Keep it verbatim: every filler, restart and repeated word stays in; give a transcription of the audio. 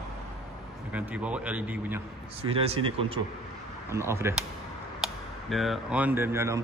Dia ganti bawa L E D punya. Switch dari sini control on off dia. Dia on dia punya lampu.